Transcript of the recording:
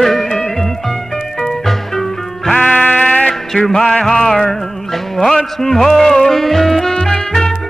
Back to my arms once more.